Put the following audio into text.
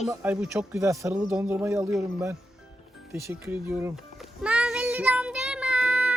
Ay bu çok güzel sarılı dondurmayı alıyorum ben. Teşekkür ediyorum. Mavili dondurma.